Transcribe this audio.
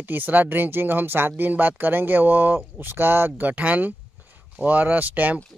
तीसरा ड्रिंचिंग हम 7 दिन बाद करेंगे, वो उसका गठान और स्टैम्प।